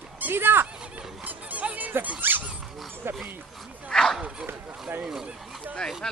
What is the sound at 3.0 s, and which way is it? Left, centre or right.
Dog, right.